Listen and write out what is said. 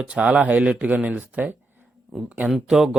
చాలా హైలైట్గా నిలుస్తాయి. ఎంతో.